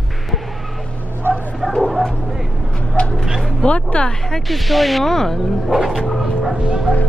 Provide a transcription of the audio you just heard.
What the heck is going on?